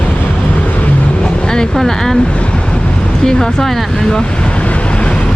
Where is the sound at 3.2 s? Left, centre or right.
Centre.